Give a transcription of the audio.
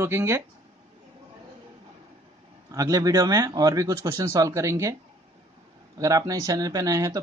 रोकेंगे, अगले वीडियो में और भी कुछ क्वेश्चन सॉल्व करेंगे। अगर आपने इस चैनल पे नए हैं तो।